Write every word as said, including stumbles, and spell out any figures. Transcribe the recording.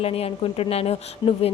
అనుకుంటున్నాను. నువ్వు.